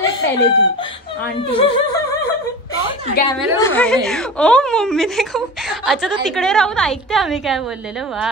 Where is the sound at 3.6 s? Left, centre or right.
Centre.